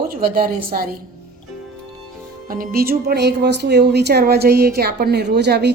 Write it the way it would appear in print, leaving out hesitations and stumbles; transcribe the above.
જ વધારે સારી. અને બીજું પણ એક વસ્તુ એવું વિચારવા જઈએ કે આપણને રોજ આવી